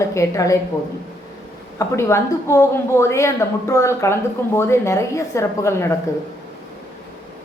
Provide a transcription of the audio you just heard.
கேட்டாலே போதும். அப்படி வந்து போகும்போதே அந்த முற்றோதல் கலந்துக்கும் போதே நிறைய சிறப்புகள் நடக்குது.